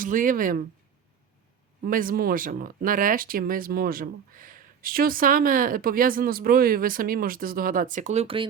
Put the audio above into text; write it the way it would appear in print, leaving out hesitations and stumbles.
Можливим. Ми зможемо. Нарешті ми зможемо. Що саме пов'язано з зброєю, ви самі можете здогадатися. Коли Україна